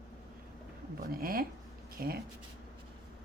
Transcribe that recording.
한 번에 이렇게.